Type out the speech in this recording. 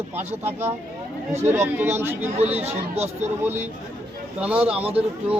পাশে থাকা, সে রক্তদান শিবির বলি, শীতবস্ত্র বলি, তানার আমাদের কোনো।